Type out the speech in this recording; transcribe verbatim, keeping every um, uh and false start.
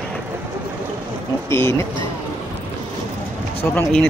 Ang init. Sobrang init.